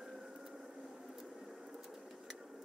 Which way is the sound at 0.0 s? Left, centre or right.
Centre.